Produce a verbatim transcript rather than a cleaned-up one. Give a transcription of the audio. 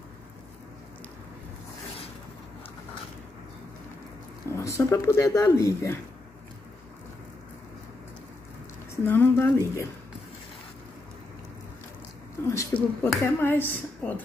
Ó, só pra poder dar liga. Senão não dá liga. Acho que eu vou pôr até mais. Ó,